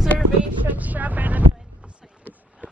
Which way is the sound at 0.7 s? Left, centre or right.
Right.